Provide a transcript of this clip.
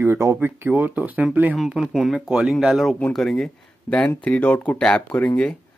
Topic की ओर। तो simply हम अपने फ़ोन में calling dialer open करेंगे, then 3 dot को टैप करेंगे।